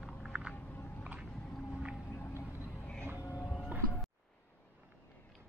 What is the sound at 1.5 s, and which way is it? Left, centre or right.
Whale vocalization, centre.